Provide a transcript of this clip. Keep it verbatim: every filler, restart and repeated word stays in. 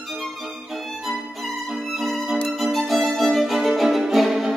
(no speech)